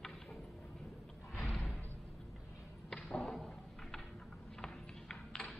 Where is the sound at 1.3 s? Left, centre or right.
Centre.